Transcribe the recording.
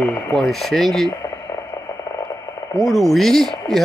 Quansheng, Urui e